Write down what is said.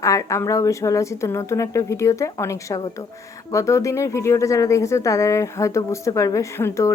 আর আমরাও বেশ ভালো আছি। তো নতুন একটা ভিডিওতে অনেক স্বাগত। গত দিনের ভিডিওটা যারা দেখেছো তাদের হয়তো বুঝতে পারবে। তো।